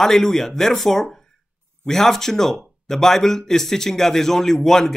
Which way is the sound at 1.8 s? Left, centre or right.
Centre.